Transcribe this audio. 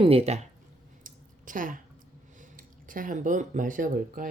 입니다. 차 한번 마셔볼까요?